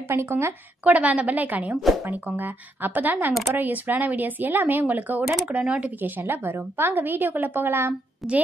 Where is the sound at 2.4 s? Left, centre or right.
Right.